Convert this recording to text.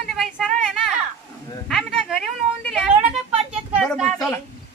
बाई सरळ आहे ना, आम्ही तर घरी येऊन होऊन दिले. एवढं काय पंचायत करत बरं मग चला.